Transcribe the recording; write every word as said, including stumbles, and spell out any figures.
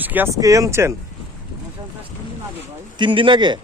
কি আজকে আনছেন? তিন দিন আগে।